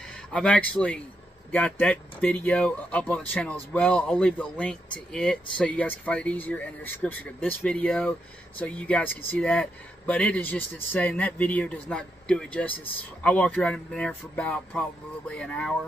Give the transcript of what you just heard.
I've actually got that video up on the channel as well. I'll leave the link to it so you guys can find it easier in the description of this video so you guys can see that. But it is just insane. That video does not do it justice. I walked around in there for about probably an hour.